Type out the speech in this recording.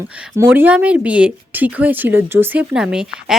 মরিয়মের বিয়ে ঠিক হয়েছিল জোসেফ নামে।